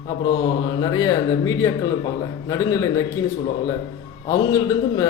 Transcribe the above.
அப்புறம் நிறைய அந்த மீடியாக்கள் இருப்பாங்கள்ல, நடுநிலை நக்கின்னு சொல்லுவாங்கள்ல, அவங்கள்ட்ட.